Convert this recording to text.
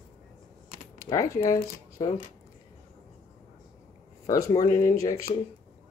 All right, you guys. So, first morning injection.